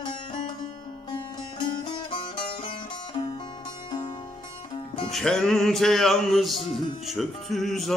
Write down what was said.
Bu kente yalnızlık çöktüğü.